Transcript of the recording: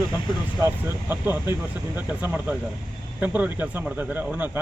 Computer staffs 10-15 ವರ್ಷದಿಂದ ಕೆಲಸ ಮಾಡ್ತಾ ಇದ್ದಾರೆ, ಟೆಂಪ್ರವರಿ ಕೆಲಸ ಮಾಡ್ತಾ ಇದ್ದಾರೆ. ಅವ್ರನ್ನ.